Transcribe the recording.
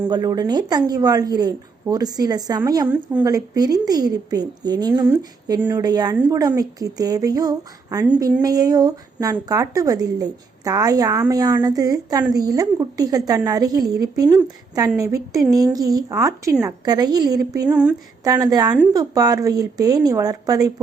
உங்களுடனே தங்கி வாழ்கிறேன். ஒரு சில சமயம் உங்களை பிரிந்து இருப்பேன். எனினும் என்னுடைய அன்புடைமைக்கு தேவையோ அன்பின்மையையோ நான் காட்டுவதில்லை. தாய் ஆமையானது தனது இளங்குட்டிகள் தன் அருகில் இருப்பினும் தன்னை விட்டு நீங்கி ஆற்றின் அக்கறையில் இருப்பினும் தனது அன்பு பார்வையில் பேணி வளர்ப்பதைப்.